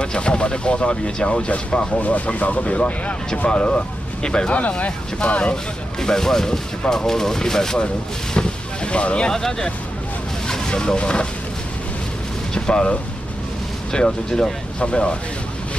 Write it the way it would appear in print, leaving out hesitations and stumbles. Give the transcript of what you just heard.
食看觅这古早味的，诚好食，100块落啊，汤头阁袂歹，100落啊，100块，100落，100块落，100块落，100块落，100落，人落吗？100落，最后剩这粒3百啊。